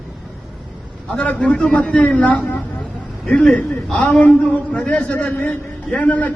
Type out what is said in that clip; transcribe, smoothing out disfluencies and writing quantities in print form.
ಅದರ ಗುರುತು ಪತ್ತೆ ಇಲ್ಲ. ಇಲ್ಲಿ ಆ ಒಂದು ಪ್ರದೇಶದಲ್ಲಿ ಏನೆಲ್ಲ.